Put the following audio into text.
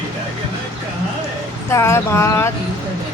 डाळ भात.